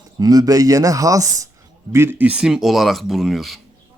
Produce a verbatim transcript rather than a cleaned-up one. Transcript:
Mübeyyene has bir isim olarak bulunuyor.